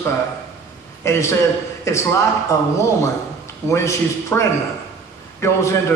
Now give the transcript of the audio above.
And he said, it's like a woman when she's pregnant goes into